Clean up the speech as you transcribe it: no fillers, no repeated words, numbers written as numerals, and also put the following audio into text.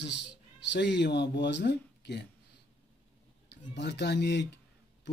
صحیح یِوان بوزنہٕ کینٛہہ۔ برطانیہٕکۍ۔